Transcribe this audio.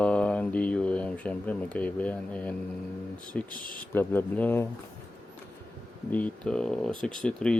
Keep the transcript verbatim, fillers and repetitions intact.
D U M, syempre magkaiba yan. N six, blah blah blah. Dito, sixty-three.